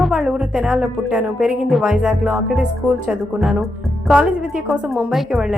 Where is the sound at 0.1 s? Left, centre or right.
Centre.